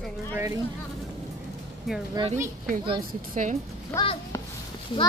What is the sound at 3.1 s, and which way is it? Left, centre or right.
Speech, right.